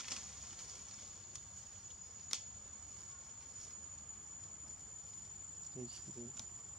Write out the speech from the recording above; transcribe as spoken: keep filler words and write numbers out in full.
នេះ។